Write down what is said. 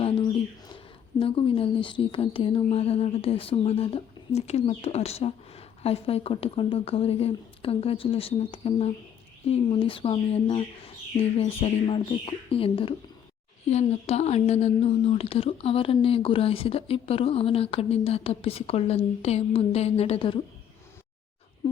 ನೋಡಿ ನಗುವಿನಲ್ಲಿ ಶ್ರೀಕಾಂತ್ ಏನೂ ಮಾತನಾಡದೆ ಸುಮ್ಮನಾದ. ನಿಖಿಲ್ ಮತ್ತು ಹರ್ಷ ಹೈಫೈ ಕೊಟ್ಟುಕೊಂಡು ಗೌರಿಗೆ ಕಂಗ್ರಾಚುಲೇಷನ್ ಅತ್ತಿಗೆಮ್ಮ, ಈ ಮುನಿಸ್ವಾಮಿಯನ್ನ ನೀವೇ ಸರಿ ಮಾಡಬೇಕು ಎಂದರು. ಎನ್ನುತ್ತಾ ಅಣ್ಣನನ್ನು ನೋಡಿದರು. ಅವರನ್ನೇ ಗುರಾಯಿಸಿದ. ಇಬ್ಬರೂ ಅವನ ಕಣ್ಣಿಂದ ತಪ್ಪಿಸಿಕೊಳ್ಳುವಂತೆ ಮುಂದೆ ನಡೆದರು.